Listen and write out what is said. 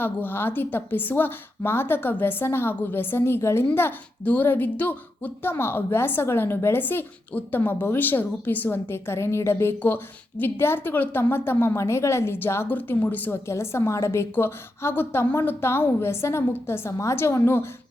ಹಾಗೂ ಹಾದಿ ತಪ್ಪಿಸುವ ಮಾದಕ ವ್ಯಸನ ಹಾಗೂ ವ್ಯಸನಿಗಳಿಂದ ದೂರವಿದ್ದು ಉತ್ತಮ ಹವ್ಯಾಸಗಳನ್ನು ಬೆಳೆಸಿ ಉತ್ತಮ ಭವಿಷ್ಯ ರೂಪಿಸುವಂತೆ ಕರೆ ನೀಡಬೇಕು. ವಿದ್ಯಾರ್ಥಿಗಳು ತಮ್ಮ ತಮ್ಮ ಮನೆಗಳಲ್ಲಿ ಜಾಗೃತಿ ಮೂಡಿಸುವ ಕೆಲಸ ಮಾಡಬೇಕು ಹಾಗೂ ತಮ್ಮನ್ನು ತಾವು ವ್ಯಸನ ಮುಕ್ತ ಸಮಾಜವನ್ನು.